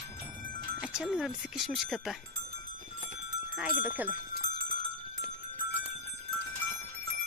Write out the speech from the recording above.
Açamıyorum, sıkışmış kapı. Haydi bakalım.